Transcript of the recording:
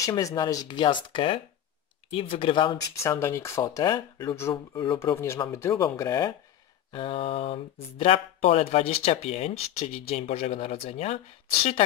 Musimy znaleźć gwiazdkę i wygrywamy przypisaną do niej kwotę lub również mamy drugą grę. Zdrap pole 25, czyli Dzień Bożego Narodzenia. 3 tak.